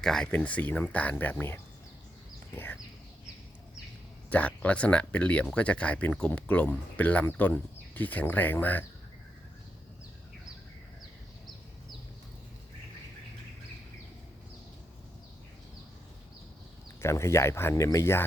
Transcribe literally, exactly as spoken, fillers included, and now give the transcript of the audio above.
กลายเป็นสีน้ำตาลแบบนี้ เนี่ย จากลักษณะเป็นเหลี่ยมก็จะกลายเป็นกลมๆเป็นลำต้นที่แข็งแรงมาก การขยายพันธุ์เนี่ยไม่ยาก